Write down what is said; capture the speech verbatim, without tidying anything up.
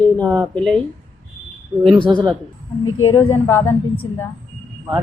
నా పెళ్ళయి ఎనిమిది సంవత్సరాలు అవుతుంది. మీకు ఏ రోజైనా బాధ అనిపించిందా?